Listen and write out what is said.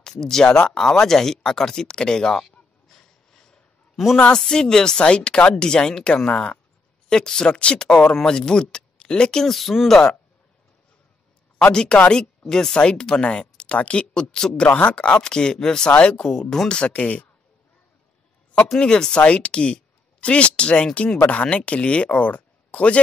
ज़्यादा आवाजाही आकर्षित करेगा। मुनासिब वेबसाइट का डिजाइन करना। एक सुरक्षित और मजबूत लेकिन सुंदर आधिकारिक वेबसाइट बनाएं ताकि उत्सुक ग्राहक आपके व्यवसाय को ढूंढ सके। अपनी वेबसाइट की पृष्ठ रैंकिंग बढ़ाने के लिए और खोजे।